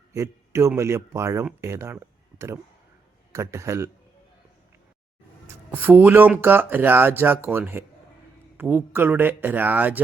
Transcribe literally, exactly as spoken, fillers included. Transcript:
ഏറ്റവും വലിയ പഴം ഏതാണ്? ഉത്തരം കട്ഹൽ. ഫൂലോം കാ രാജാ കോൻ ഹെ? പൂക്കളുടെ രാജ.